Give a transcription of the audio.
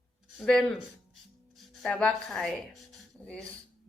Hvem แปลว่าใคร Hvis.